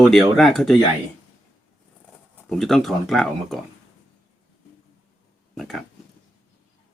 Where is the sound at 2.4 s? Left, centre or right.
Centre.